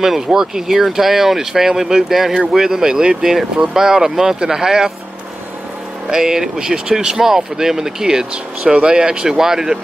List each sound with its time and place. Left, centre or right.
0.0 s speech: centre
6.0 s speech: centre